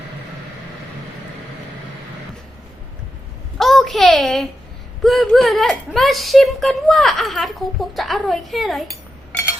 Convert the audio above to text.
โอเค เพื่อนๆนะมาชิมกันว่าอาหารของผมจะอร่อยแค่ไหน